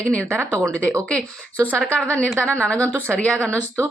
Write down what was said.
ನಿರ್ಧಾರ ತಗೊಂಡಿದೆ. Okay, so ಸರ್ಕಾರದ ನಿರ್ಧಾರ ನನಗಂತೂ ಸರಿಯಾಗಿ ಅನ್ನಿಸ್ತು.